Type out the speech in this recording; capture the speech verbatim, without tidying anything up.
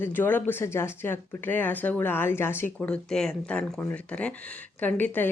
ಜೋಳ ಬೂಸ ಜಾಸ್ತಿ ಹಾಕ್ಬಿಟ್ರೆ ಹಸುಗಳು ಹಾಲು ಜಾಸ್ತಿ ಕೊಡುತ್ತೆ ಅಂತ ಅಂದ್ಕೊಂಡಿರ್ತಾರೆ. ಖಂಡಿತ.